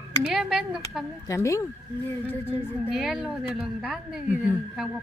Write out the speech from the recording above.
Bien, vendo también. ¿También? Hielo de los grandes y del agua.